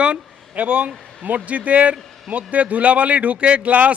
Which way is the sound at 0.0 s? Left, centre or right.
Right.